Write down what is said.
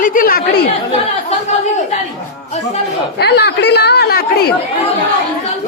લીધી લાકડી. એ લાકડી લાવો, લાકડી.